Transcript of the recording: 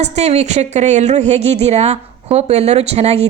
ನಮಸ್ತೆ ವೀಕ್ಷಕರೇ, ಎಲ್ಲರೂ ಹೇಗಿದ್ದೀರಾ? ಹೋಪ್ ಎಲ್ಲರೂ ಚೆನ್ನಾಗಿ.